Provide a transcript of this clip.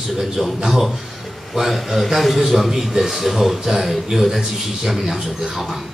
10分钟，然后待会休息完毕的时候，再又再继续下面两首歌，好吗？